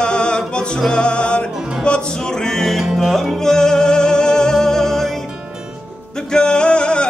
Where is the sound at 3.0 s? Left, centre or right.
Centre.